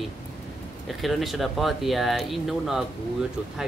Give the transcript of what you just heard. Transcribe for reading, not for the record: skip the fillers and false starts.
Es qhia rau nej sawv daws paub tias ib hnub no kuv yuav tsum thaij.